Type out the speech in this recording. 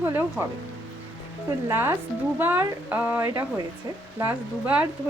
হলেও হবে। তো লাস্ট দুবার এটা হয়েছে, লাস্ট দুবার।